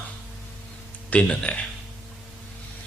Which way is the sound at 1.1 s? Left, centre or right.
Centre.